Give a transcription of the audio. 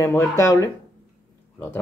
Tenemos el cable, la otra.